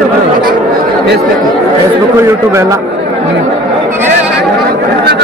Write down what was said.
Facebook, YouTube ಎಲ್ಲ.